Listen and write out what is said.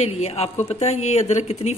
लिए आपको पता है ये अदरक कितनी।